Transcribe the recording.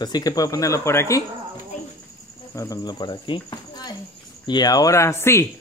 Así que puedo ponerlo por aquí. Voy a ponerlo por aquí. Y ahora sí.